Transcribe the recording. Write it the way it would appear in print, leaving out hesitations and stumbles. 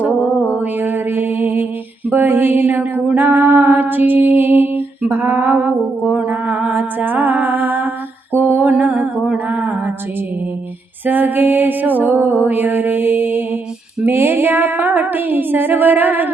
सोयरे. बहीण कुणाची, भाऊ कोणाचा, कोण कोणाचे सगे सोयरे. मेल्या पाठी सर्व.